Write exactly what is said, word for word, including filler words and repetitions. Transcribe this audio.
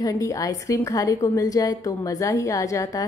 ठंडी आइसक्रीम खाने को मिल जाए तो मज़ा ही आ जाता।